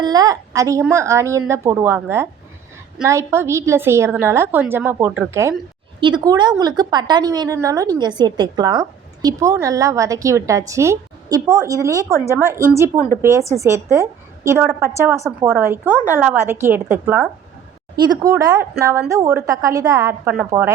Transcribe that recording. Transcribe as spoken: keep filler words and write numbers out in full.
அதிகமாக ஆனியன் தான் போடுவாங்க. நான் இப்போ வீட்டில் செய்கிறதுனால கொஞ்சமாக போட்டிருக்கேன். இது கூட உங்களுக்கு பட்டாணி வேணும்னாலும் நீங்கள் சேர்த்துக்கலாம். இப்போது நல்லா வதக்கி விட்டாச்சு. இப்போது இதுலேயே கொஞ்சமாக இஞ்சி பூண்டு பேஸ்ட்டு சேர்த்து இதோட பச்சை வாசம் போகிற வரைக்கும் நல்லா வதக்கி எடுத்துக்கலாம். இது கூட நான் வந்து ஒரு தக்காளி தான் ஆட் பண்ண போகிறேன்.